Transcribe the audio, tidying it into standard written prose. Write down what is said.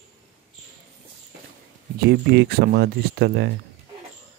ये भी एक समाधि स्थल है।